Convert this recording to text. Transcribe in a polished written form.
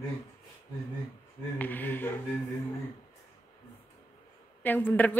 Yang bener.